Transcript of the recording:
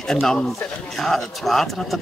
En dan ja, het water dat